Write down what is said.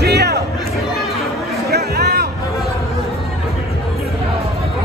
Gio! Get out!